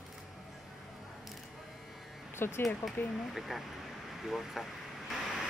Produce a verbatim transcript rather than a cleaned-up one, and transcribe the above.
Soție, copii, nu? Plecat, divorțat.